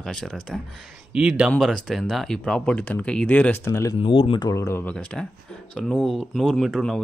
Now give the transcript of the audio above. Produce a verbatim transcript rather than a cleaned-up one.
ಆಕಾಶ ರಸ್ತೆ. ಈ ಡಾಂಬರ್ ರಸ್ತೆಯಿಂದ ಈ ಪ್ರಾಪರ್ಟಿ ತನಕ ಇದೇ ರಸ್ತೆಯಲ್ಲಿ ನೂರು ಮೀಟ್ರ್ ಒಳಗಡೆ ಹೋಗ್ಬೇಕಷ್ಟೇ. ಸೊ ನೂ ನೂರು ಮೀಟ್ರ್ ನಾವು.